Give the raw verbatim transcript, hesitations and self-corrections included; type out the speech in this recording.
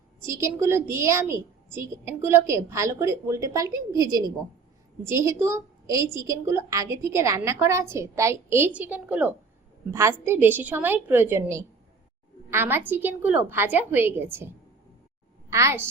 চিকেনগুলো দিয়ে আমি চিকেনগুলোকে ভালো করে উল্টে পাল্টে ভেজে নিব। যেহেতু এই চিকেনগুলো আগে থেকে রান্না করা আছে, তাই এই চিকেনগুলো ভাজতে বেশি সময়ের প্রয়োজন নেই। আমার চিকেনগুলো ভাজা হয়ে গেছে। আর।